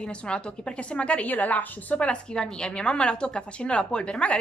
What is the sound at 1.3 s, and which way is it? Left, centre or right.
Speech, left.